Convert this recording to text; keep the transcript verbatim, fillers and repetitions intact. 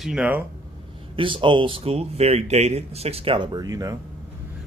You know, this is old school, very dated. It's Excalibur, you know.